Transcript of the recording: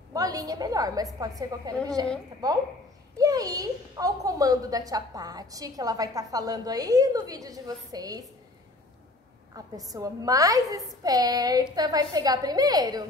Bolinha é melhor, mas pode ser qualquer objeto, tá bom? E aí, ao comando da tia Paty, que ela vai estar falando aí no vídeo de vocês, a pessoa mais esperta vai pegar primeiro.